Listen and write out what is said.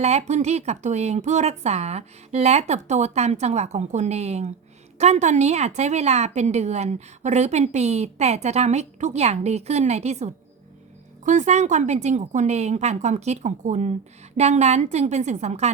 และพื้นที่กับตัวเองเพื่อรักษา และเติบโตตามจังหวะของคุณเอง ขั้นตอนนี้อาจใช้เวลาเป็นเดือน หรือเป็นปี แต่จะทำให้ทุกอย่างดีขึ้นในที่สุด คุณสร้างความเป็นจริงของคุณเองผ่านความคิดของคุณ ดังนั้นจึงเป็นสิ่งสำคัญ